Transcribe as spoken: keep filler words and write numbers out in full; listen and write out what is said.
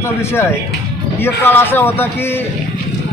विषय आहे. एक काळ असा होता की.